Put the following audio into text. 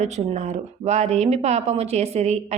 చున్నారు. వారేమి పాపము చేసిరి?